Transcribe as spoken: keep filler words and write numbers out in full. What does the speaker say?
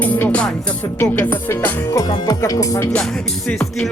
Umiłowani, zawsze Boga, zawsze tak. Kocham Boga, kocham ja i wszystkich.